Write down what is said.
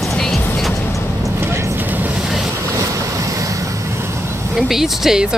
Beach days.